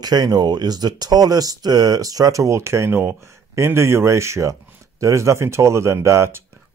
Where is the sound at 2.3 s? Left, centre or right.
Right.